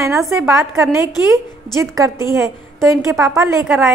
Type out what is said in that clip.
नैना से बात करने की जिद करती है, तो इनके पापा लेकर आए।